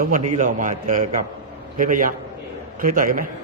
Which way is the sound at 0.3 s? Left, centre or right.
Right.